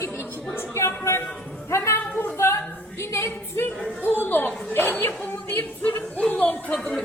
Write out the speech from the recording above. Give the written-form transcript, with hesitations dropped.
Gibi 2,5 yaprak. Hemen burada yine Türk oolong, el yapımı bir Türk oolong tadımı.